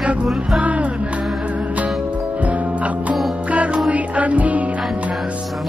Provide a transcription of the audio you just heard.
Kagulanan, ako karoy ani ana sa.